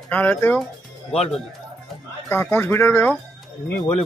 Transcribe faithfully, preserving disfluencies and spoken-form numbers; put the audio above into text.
कहाँ रहते हो? ग्वालटोली। कहाँ कौन से फीडर पे हो? न्यू भोले।